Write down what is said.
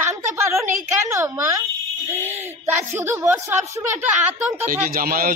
জানতে পারোনি কেন মা? তা শুধু সবসময় একটা আতঙ্ক। এই কি জামাইও?